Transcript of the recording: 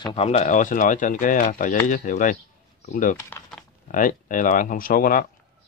Sản phẩm đây, xin lỗi, trên cái tờ giấy giới thiệu đây cũng được. Đấy, đây là bản thông số của nó.